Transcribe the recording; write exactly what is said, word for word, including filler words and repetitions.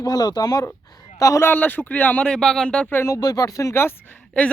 ভালো হতো আমার। তাহলে আল্লাহ শুক্রিয়া, আমার এই বাগানটার প্রায় নব্বই পার্সেন্ট গাছ এই।